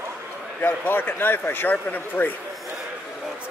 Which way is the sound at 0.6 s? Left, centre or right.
Left.